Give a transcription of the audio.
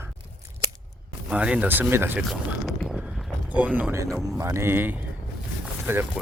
많이 늦습니다. 지금 꽃눈이 너무 많이 터졌고.